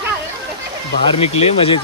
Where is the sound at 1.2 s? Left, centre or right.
Centre.